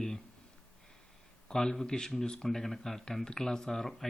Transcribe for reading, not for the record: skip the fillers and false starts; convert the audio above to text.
Qualification చూసుకుంటే కనుక 10th class are.